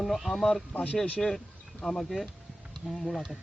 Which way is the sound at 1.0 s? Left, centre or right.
Centre.